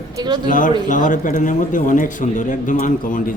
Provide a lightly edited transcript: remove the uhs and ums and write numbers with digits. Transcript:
এগুলো 2 ভরি। ফ্লাওয়ারের প্যাটার্নের মধ্যে অনেক সুন্দর, একদম আনকমন।